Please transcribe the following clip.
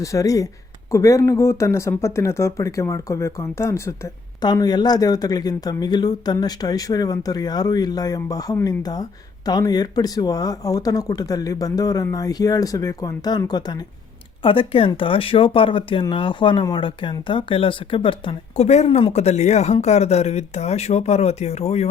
ಸರಿ, ಕುಬೇರನಿಗೂ ತನ್ನ ಸಂಪತ್ತಿನ ತೋರ್ಪಡಿಕೆ ಮಾಡ್ಕೋಬೇಕು ಅಂತ ಅನಿಸುತ್ತೆ. ತಾನು ಎಲ್ಲ ದೇವತೆಗಳಿಗಿಂತ ಮಿಗಿಲು, ತನ್ನಷ್ಟು ಐಶ್ವರ್ಯವಂತರು ಯಾರೂ ಇಲ್ಲ ಎಂಬ ಅಹಂನಿಂದ ತಾನು ಏರ್ಪಡಿಸುವ ಔತಣಕೂಟದಲ್ಲಿ ಬಂದವರನ್ನು ಹೀಯಾಳಿಸಬೇಕು ಅಂತ ಅನ್ಕೋತಾನೆ. ಅದಕ್ಕೆ ಅಂತ ಶಿವಪಾರ್ವತಿಯನ್ನ ಆಹ್ವಾನ ಮಾಡೋಕೆ ಅಂತ ಕೈಲಾಸಕ್ಕೆ ಬರ್ತಾನೆ. ಕುಬೇರನ ಮುಖದಲ್ಲಿ ಅಹಂಕಾರದ ಅರಿವಿದ್ದ ಶಿವಪಾರ್ವತಿಯರು.